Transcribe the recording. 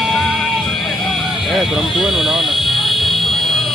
Kuna mtu wenu unaona.